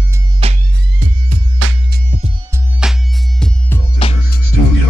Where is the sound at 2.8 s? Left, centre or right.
Centre.